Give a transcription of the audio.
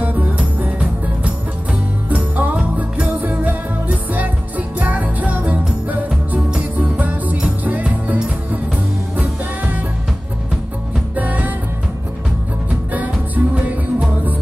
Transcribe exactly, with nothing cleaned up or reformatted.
Other man. All the girls around her said she got it coming, but she gets it while she can. Get back, get back, get back to where you once.